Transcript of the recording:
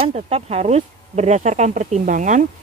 Tetap harus berdasarkan pertimbangan.